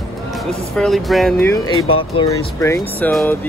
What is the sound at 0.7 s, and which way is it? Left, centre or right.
Speech, centre.